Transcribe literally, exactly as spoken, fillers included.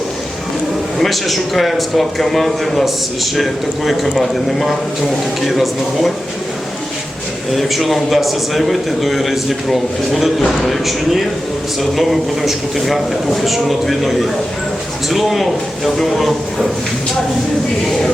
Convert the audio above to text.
Ми ще шукаємо склад команди, у нас ще такої команди нема, тому такий разнобой. Е, Якщо нам вдасться заявити до ігри з Дніпром, то буде добре. Якщо ні, все одно ми будемо шкутильгати поки що на дві ноги. В цілому, я думаю,